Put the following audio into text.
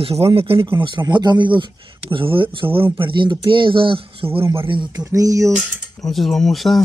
Se fue al mecánico nuestra moto, amigos, pues se fueron perdiendo piezas, se fueron barriendo tornillos. Entonces vamos a